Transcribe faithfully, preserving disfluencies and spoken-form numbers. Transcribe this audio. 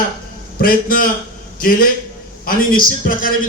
प्रयत्न केले आणि निश्चित प्रकारे मी.